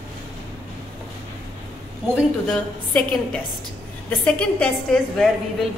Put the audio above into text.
Moving to the second test. The second test is where we will